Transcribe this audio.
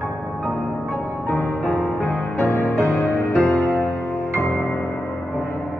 (no speech)